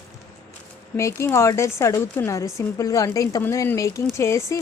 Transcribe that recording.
Making orders అడుగుతున్నారు సింపుల్గా. అంటే ఇంతకుముందు నేను మేకింగ్ చేసి